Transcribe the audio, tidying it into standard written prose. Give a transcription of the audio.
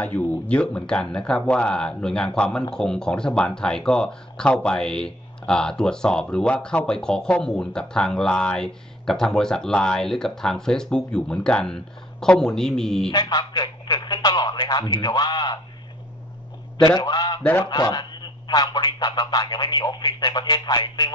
อยู่เยอะเหมือนกันนะครับว่าหน่วยงานความมั่นคงของรัฐบาลไทยก็เข้าไป ตรวจสอบหรือว่าเข้าไปขอข้อมูลกับทาง LINE กับทางบริษัท LINE หรือกับทาง Facebook อยู่เหมือนกัน ข้อมูลนี้มี ใช่ครับเกิดขึ้นตลอดเลยครับเพียงแต่ว่า ได้รับความ ทางบริษัทต่างๆยังไม่มีออฟฟิศในประเทศไทยซึ่ง